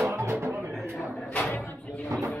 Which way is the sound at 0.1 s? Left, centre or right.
Right.